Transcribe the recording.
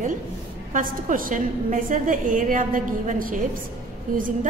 First question, measure the area of the given shapes using the